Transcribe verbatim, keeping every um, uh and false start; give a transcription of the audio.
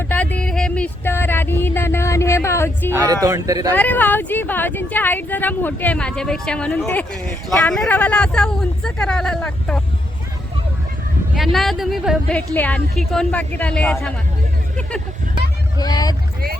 छोटा दीर, हे मिस्टर आणि ननन, हे भाऊजी. अरे, तोंड तरी दाखव. अरे भाऊजी, भाऊजींची हाईट जरा मोठी आहे माझ्यापेक्षा, म्हणून ते कॅमेरावाला असा उंच करायला लागतो. यांना तुम्ही भ- भेटले. आणखी कोण बाकी राहिले? थांबा. हे आहेत.